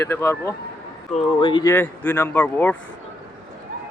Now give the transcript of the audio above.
যেতে পারবো। তো এই যে 2 নম্বর ওয়ার্ফ।